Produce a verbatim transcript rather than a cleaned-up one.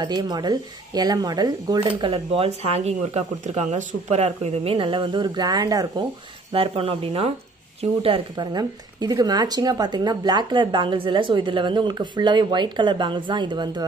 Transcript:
அதே மாடல் இலை model golden colour balls hanging ஒர்க்காக கொடுத்துருக்காங்க. சூப்பராக இருக்கும். இதுவுமே நல்லா வந்து ஒரு கிராண்டாக இருக்கும் வேர் பண்ணோம் அப்படின்னா. க்யூட்டாக இருக்குது பாருங்கள். இதுக்கு மேட்சிங்காக பார்த்தீங்கன்னா black colour bangles இல்லை. ஸோ இதில் வந்து உங்களுக்கு ஃபுல்லாகவே white colour bangles தான் இது வந்து.